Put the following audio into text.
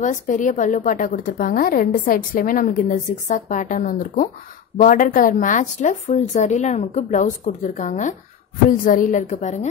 பெரிய பல்லு பாட்டா கொடுத்துருப்பாங்க. ரெண்டு சைட்ஸ்லையுமே நமக்கு இந்த சிக்ஸாக் பேட்டர்ன் வந்திருக்கும். பார்டர் கலர் மேட்ச்ல ஃபுல் ஜரியில் நமக்கு பிளவுஸ் கொடுத்துருக்காங்க. ஃபுல் ஜரியில் இருக்கு பாருங்க.